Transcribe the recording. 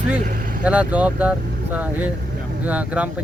याला जबाबदार हे ग्रामपंचायत.